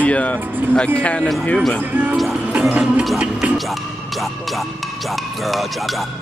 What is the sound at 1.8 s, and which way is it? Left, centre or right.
Speech, right.